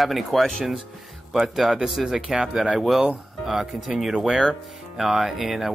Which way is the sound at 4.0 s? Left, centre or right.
Centre.